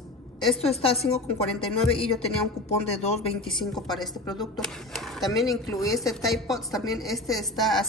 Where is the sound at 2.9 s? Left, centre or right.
Centre.